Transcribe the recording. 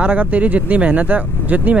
यार अगर तेरी जितनी मेहनत है, जितनी।